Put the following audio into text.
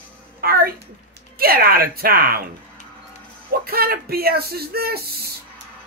Get out of town! What kind of BS is this?